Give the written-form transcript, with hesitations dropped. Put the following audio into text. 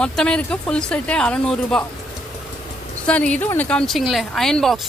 மொத்தமே இருக்குது. ஃபுல் செட்டே 600 ரூபா. சார், இது ஒன்று காமிச்சிங்களே, அயன் பாக்ஸ்.